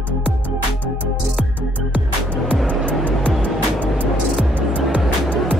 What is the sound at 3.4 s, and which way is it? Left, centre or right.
Music, left.